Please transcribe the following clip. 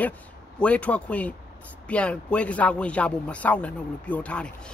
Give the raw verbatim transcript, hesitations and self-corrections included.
ပွဲထွက်ခွင့်ပြန်ပွဲကစားခွင့်ရဖို့မစောင့်နိုင်တော့ဘူးလို့ပြောထားတယ်။